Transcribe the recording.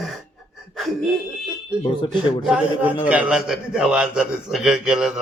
भाऊसाहेब, शेवटचं कधी बोलणं झालं? राजकारणासाठी त्या माणसाने सगळं केलं.